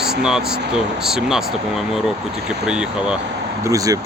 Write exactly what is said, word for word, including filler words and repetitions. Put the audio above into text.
шістнадцятого, сімнадцятого, по-моєму, року тільки приїхала. Друзі.